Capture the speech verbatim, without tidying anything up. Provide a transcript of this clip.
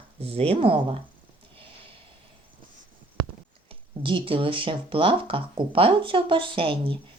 Зимова. Діти лише в плавках купаються в басейні.